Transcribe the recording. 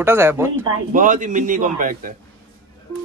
छोटा सा है बहुत। बहुत ही मिनी कॉम्पैक्ट है।